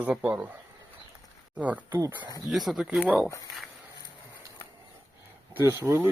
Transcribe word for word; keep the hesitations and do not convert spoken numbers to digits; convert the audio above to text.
За пару. Так, тут є отакий вал. Теж великий.